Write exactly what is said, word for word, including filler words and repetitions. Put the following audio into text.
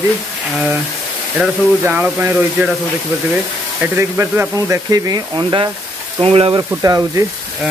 ଏଟା ସବୁ ଜାଆଁଳ ପାଇଁ ରହିଛି। ଏଟା ସବୁ ଦେଖିପାରୁଥିବେ। ଏଠି ଦେଖିପାରୁଥିବେ, ଆପଣଙ୍କୁ ଦେଖେଇବି ଅଣ୍ଡା କେଉଁ ଭଳି ଭାବରେ ଫୁଟା ହେଉଛି।